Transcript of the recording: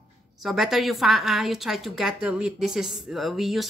So better you try to get the lid. This is we use.